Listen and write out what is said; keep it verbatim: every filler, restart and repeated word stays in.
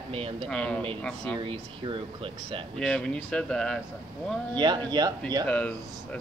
Batman the Oh, Animated uh-huh. Series HeroClix set. Which, Yeah, when you said that, I was like, what? Yeah, yeah, yeah. Because